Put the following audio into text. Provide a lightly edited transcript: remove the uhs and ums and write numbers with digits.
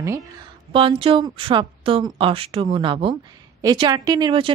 পঞ্চম, সপ্তম, অষ্টম ও নবম এই চারটি নির্বাচন।